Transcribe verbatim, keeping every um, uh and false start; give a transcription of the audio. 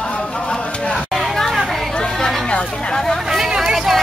Cho nó nhờ cái nào.